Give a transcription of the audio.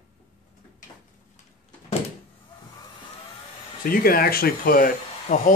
So you can actually put a whole